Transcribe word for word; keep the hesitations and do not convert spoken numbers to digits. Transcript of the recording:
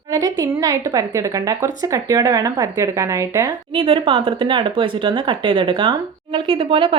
വളരെ തിന്നായിട്ട് പരത്തിയെടുക്കണ്ട, കുറച്ച് കട്ടിയോടെ വേണം പരത്തിയെടുക്കാനായിട്ട്. ഇനി ഇതൊരു പാത്രത്തിന്റെ അടുപ്പ് വെച്ചിട്ടൊന്ന് കട്ട് ചെയ്തെടുക്കാം. നിങ്ങൾക്ക് ഇതുപോലെ.